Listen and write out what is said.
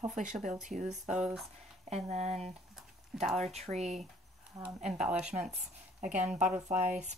Hopefully she'll be able to use those. And then Dollar Tree embellishments. Again, butterfly.